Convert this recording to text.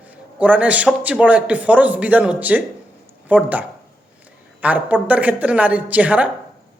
কোরআনের সবচেয়ে বড় একটি ফরজ বিধান হচ্ছে পর্দা। আর পর্দার ক্ষেত্রে নারীর চেহারা।